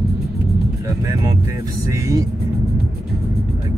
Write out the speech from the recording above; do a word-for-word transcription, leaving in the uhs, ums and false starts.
La même en T F C I. Avec